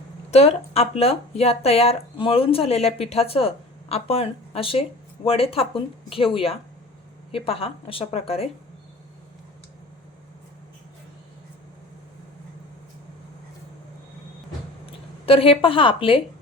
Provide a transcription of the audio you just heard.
तर आपलं या तयार मळून झालेल्या पिठाचं आपण असे वडे थापून घेऊया. हे पहा अशा प्रकारे. तर हे पहा आपले.